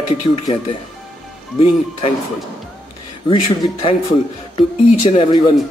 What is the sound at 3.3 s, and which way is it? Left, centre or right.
Speech, left.